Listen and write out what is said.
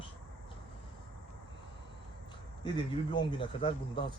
Dediğim gibi bir 10 güne kadar bunu da